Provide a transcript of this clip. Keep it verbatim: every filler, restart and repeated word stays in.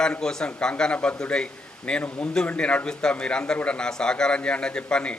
దానికోసం కంకణబద్ధుడై నేను ముందు ఉండి నడిపిస్తా, మీరందరూ కూడా నా సహకారం చేయండి అని చెప్పని.